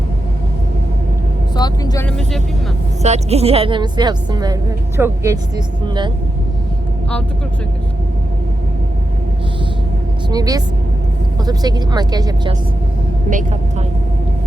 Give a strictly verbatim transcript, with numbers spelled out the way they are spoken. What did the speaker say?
Saat güncellemesi yapayım mı? Saat güncellemesi yapsın Merve. Çok geçti üstünden. altı kırk sekiz. Şimdi biz otobüse gidip makyaj yapacağız. Make up time.